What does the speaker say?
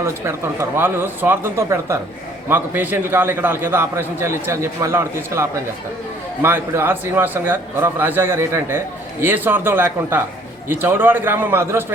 వచ్చి పెడుతుంటారు. వాళ్ళు స్వార్థంతో పెడతారు. మాకు పేషెంట్లు కావాలి, ఇక్కడ వాళ్ళకి ఏదో ఆపరేషన్ చేయాలి ఇచ్చారని చెప్పి మళ్ళీ వాళ్ళు తీసుకెళ్ళి ఆపరేషన్ చేస్తారు. మా ఇప్పుడు are Srinivasan గారు, ఆఫ్ రాజా గారు ఏంటంటే ఏ స్వార్థం లేకుండా ఈ చౌడవాడ గ్రామం మా అదృష్టం.